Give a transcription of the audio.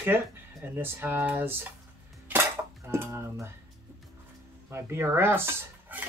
Kit, and this has my BRS.